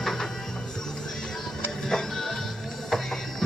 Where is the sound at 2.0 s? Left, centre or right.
Centre.